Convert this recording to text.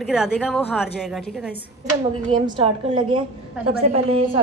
गिरा देगा वो हार जाएगा, ठीक है गाइस। हम लोग गेम स्टार्ट करने लगे हैं। सबसे पहले।